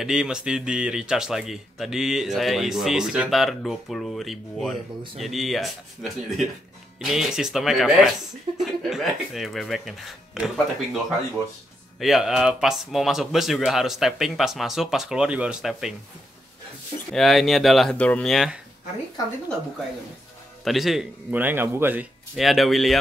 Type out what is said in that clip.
Jadi mesti di recharge lagi. Tadi saya Ya, teman gua isi bagus kan? Sekitar 20 ribu won. Iya, bagus. Jadi ya Lihatnya dia. Ini sistemnya Bebek. Cashless. Bebek. Iya, bebeknya. Jangan lupa tapping dua kali, bos. Iya, pas mau masuk bus juga harus tapping, pas masuk, pas keluar juga harus tapping. Ya, ini adalah dormnya. Hari ini kantin tuh nggak buka ya, Mas? Tadi sih gunanya nggak buka sih. Ini ada William.